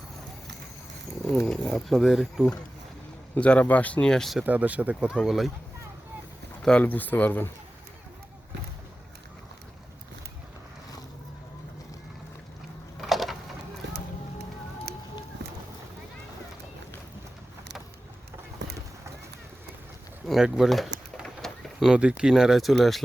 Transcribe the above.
আপনাদের একটু যারা বাঁশ নিয়ে আসছে তাদের সাথে কথা বলাই, তাহলে বুঝতে পারবেন। একবারে নদীর কিনারায় চলে আসলাম।